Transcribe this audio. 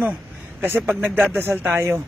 Kasi pag nagdadasal tayo,